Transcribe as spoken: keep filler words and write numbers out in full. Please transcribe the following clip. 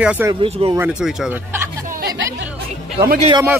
I said, we're gonna run into each other. So I'm gonna give y'all my.